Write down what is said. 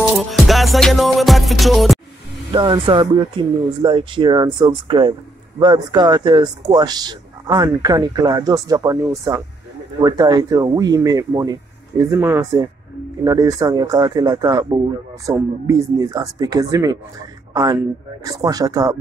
Gaza, you know we bad for truth. Dancehall breaking news, like, share and subscribe. Vybz Kartel, Squash and Chronicler just drop a new song we title We Make Money. You see me I say, in this song you Kartel talk about some business aspect, you see me? And Squash talk.